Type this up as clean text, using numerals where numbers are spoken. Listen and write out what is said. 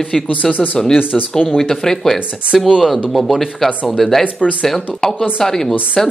Bonifica os seus acionistas com muita frequência. Simulando uma bonificação de 10%, alcançaríamos